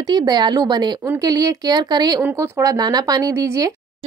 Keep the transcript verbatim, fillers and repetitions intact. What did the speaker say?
दयालु बने, उनके लिए केयर करें, उनको थोड़ा दाना पानी दीजिए।